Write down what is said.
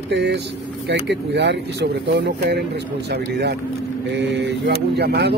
Es que hay que cuidar y sobre todo no caer en responsabilidad. Yo hago un llamado.